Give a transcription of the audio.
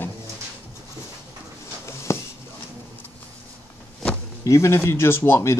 Even if you just want me